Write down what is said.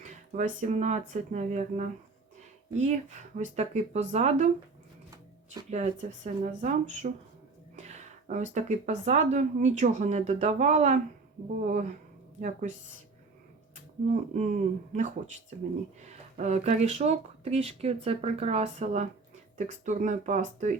18, мабуть. І ось такий позаду. Чіпляється все на замшу. Ось такий позаду. Нічого не додавала, бо якось, ну, не хочеться мені. Корішок трішки це прикрасила текстурною пастою.